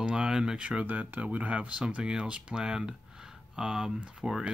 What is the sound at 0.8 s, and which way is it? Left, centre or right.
Speech, right.